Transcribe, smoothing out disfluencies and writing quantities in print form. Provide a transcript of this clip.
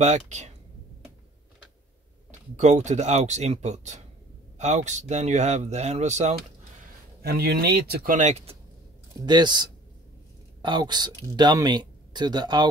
Back, go to the aux input. Aux, then you have the Nresound, and you need to connect this aux dummy to the